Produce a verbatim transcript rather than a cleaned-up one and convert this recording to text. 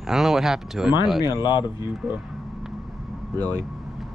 I don't know what happened to it. Reminds me a lot of you, bro. Really?